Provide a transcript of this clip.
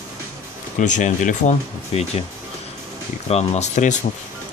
Включаем телефон. Вот видите, экран у нас треснут.